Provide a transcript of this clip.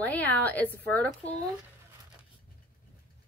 Layout is vertical.